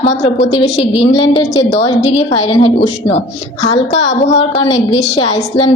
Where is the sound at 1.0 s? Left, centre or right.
Left.